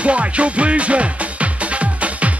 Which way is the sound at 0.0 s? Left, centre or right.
Right.